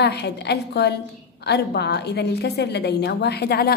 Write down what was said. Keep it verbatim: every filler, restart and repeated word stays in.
واحد الكل أربعة. إذا الكسر لدينا واحد على.